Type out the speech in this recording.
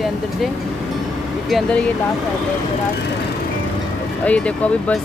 अंदर से, क्योंकि अंदर ये लास्ट आता है, लास्ट है। और ये देखो अभी बस।